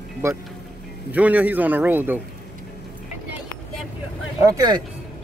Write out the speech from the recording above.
But Junior, he's on the road though. Okay.